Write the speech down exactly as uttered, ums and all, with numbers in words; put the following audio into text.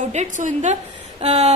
It. So in the uh,